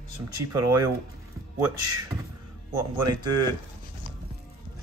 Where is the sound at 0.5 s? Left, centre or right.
Centre.